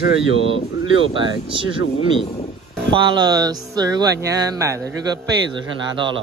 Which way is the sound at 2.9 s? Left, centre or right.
Centre.